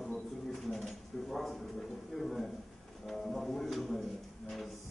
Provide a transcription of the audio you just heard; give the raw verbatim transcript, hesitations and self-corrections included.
Сумісної співпраці, такої ефективної, е, наближеної е, з.